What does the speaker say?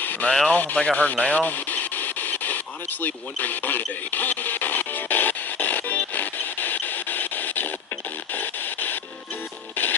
Now? I think I heard now. Honestly wondering.